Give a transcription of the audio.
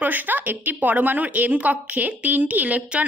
প্রশ্ন, একটি পরমাণুর এম কক্ষে তিনটি ইলেকট্রন।